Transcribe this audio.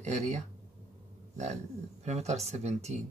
Area، لا، ال perimeter 17.